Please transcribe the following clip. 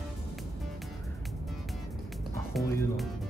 あ、こういうの。